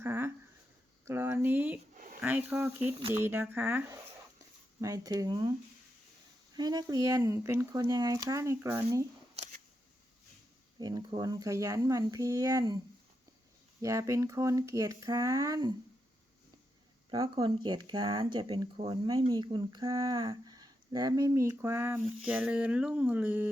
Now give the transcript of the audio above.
คะ กลอนนี้ให้ข้อคิดดีนะคะ หมายถึง ให้นักเรียนเป็นคนยังไงคะในกลอนนี้ เป็นคนขยันหมั่นเพียร อย่าเป็นคนเกียจคร้าน เพราะคนเกียจคร้านจะเป็นคนไม่มีคุณค่า และไม่มีความเจริญรุ่งเรื